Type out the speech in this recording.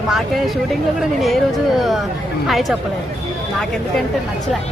మాకే షూటింగ్లో కూడా నేను ఏ రోజు హాయ్ చెప్పలేదు, నాకెందుకంటే నచ్చలే.